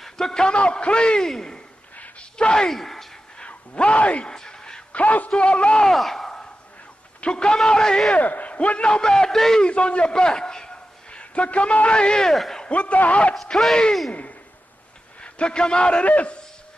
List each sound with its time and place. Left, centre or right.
0.0 s a man's voice: centre
2.7 s a man's voice: centre
3.3 s speech: left
4.3 s a sound: centre
4.9 s a man's voice: left
5.9 s speech: centre
7.2 s a man's voice: centre
8.1 s a man's voice: left; by 9.7 s centre
9.7 s a man's voice: left; by 12.6 s centre
12.6 s a man's voice: left
13.3 s speech: centre
15.3 s a man's voice: centre
16.1 s a man's voice: left